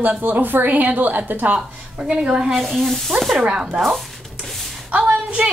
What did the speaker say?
Love the little furry handle at the top. We're gonna go ahead and flip it around though. OMG!